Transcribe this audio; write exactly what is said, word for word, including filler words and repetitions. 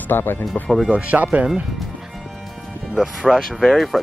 Stop, I think, before we go shopping. The fresh, very fresh.